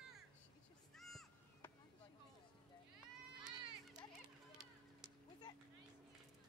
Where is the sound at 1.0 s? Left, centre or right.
Centre.